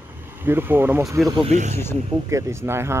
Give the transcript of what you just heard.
Beautiful, the most beautiful beach is in Phuket is Nai.